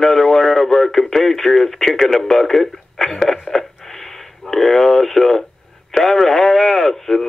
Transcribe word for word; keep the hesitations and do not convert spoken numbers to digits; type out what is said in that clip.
Another one of our compatriots kicking the bucket. You know, so time to haul ass and.